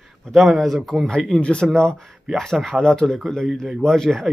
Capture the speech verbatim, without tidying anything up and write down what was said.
فدائما لازم نكون مهيئين جسمنا بأحسن حالاته ليواجه.